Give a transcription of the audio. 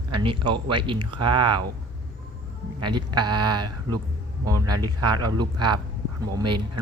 อันนี้เอาไว้กินข้าว นาฬิกา รูปโมนาลิซา เอารูปภาพโมเมนต์